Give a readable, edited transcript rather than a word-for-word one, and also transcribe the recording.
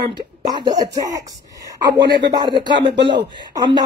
By the attacks. I want everybody to comment below. I'm not.